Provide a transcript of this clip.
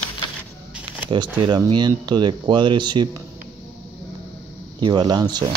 Estiramiento de cuádriceps y balance.